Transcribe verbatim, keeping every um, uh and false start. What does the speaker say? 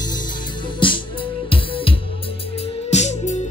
(no speech)